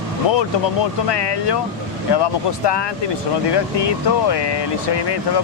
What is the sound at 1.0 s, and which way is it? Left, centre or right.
Speech, left.